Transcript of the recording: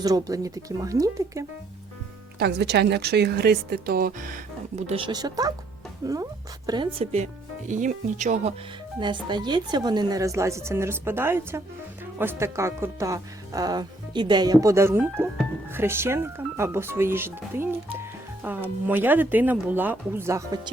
Зроблені такі магнітики. Так, звичайно, якщо їх гризти, то буде щось отак. Ну, в принципі, їм нічого не стається, вони не розлазяться, не розпадаються. Ось така крута ідея подарунку хрещеникам або своїй ж дитині. Моя дитина була у захваті.